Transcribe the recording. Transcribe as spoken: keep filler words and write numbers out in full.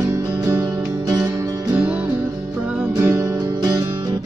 From you.